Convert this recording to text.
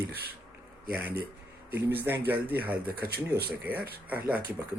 Yani elimizden geldiği halde kaçınıyorsak eğer ahlaki bakımdan.